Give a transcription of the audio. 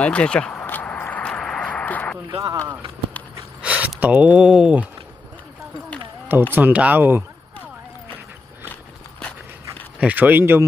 Nói cho tàu tàu tròn rau phải số in cho.